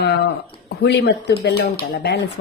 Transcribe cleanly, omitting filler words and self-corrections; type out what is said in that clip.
ಹುಳಿ ಮತ್ತು ಬೆಲ್ಲ ಉಂಟಲ್ಲ, ಬ್ಯಾಲೆನ್ಸ್.